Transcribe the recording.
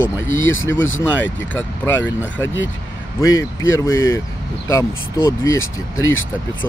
И если вы знаете, как правильно ходить, вы первые там 100, 200, 300, 500.